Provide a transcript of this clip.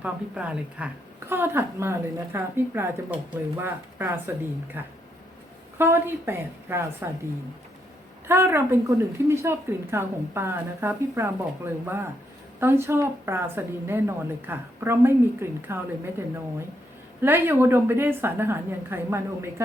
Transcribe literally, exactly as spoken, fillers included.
พร้อมพี่ปลาเลยค่ะ ข้อถัดมาเลยนะคะ พี่ปลาจะบอกเลยว่าปลาซาดีนค่ะ ข้อที่ แปด ปลาซาดีน ถ้าเราเป็นคนหนึ่งที่ไม่ชอบกลิ่นคาวของปลานะคะ พี่ปลาบอกเลยว่า ต้องชอบปลาซาดีนแน่นอนเลยค่ะ เพราะไม่มีกลิ่นคาวเลยแม้แต่น้อย และยังอุดมไปด้วยสารอาหารอย่างไขมันโอเมก้า